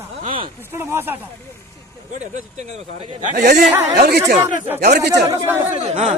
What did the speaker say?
ఏది? ఎవరికి ఇచ్చారు? ఎవరికి ఇచ్చారు?